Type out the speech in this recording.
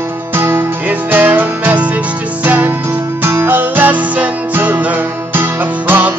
Is there a message to send, a lesson to learn, a proverb?